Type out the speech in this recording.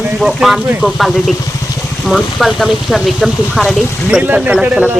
Gopal Reddy, municipal commissioner Vikram Simha Reddy, medical కళాశాల.